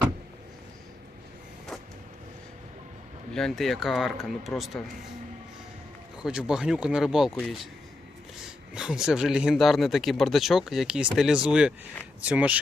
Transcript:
Гляньте, яка арка, ну просто хоч в багнюку на рибалку їдь. Ну, це вже легендарний такий бардачок, який стилізує цю машину.